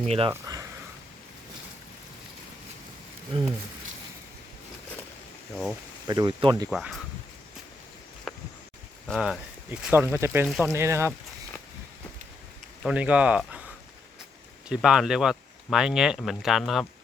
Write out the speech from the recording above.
มีแล้ว เดี๋ยวไปดูอีกต้นดีกว่า อีกต้นก็จะเป็นต้นนี้นะครับ ต้นนี้ก็ ที่บ้านเรียกว่าไม้แงะเหมือนกันนะครับ